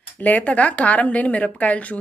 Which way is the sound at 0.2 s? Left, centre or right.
Left.